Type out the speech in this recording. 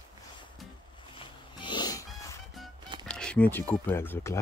Śmieci kupy jak zwykle.